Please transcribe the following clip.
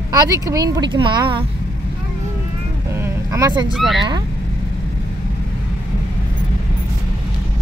அதுக்கு மீன் பிடிக்குமா? அம்மா செஞ்சு தரேன்.